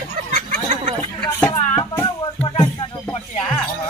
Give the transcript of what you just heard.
ஆம்பளை ஒரு பொண்டாட்டி கட்டுற பொட்டையா?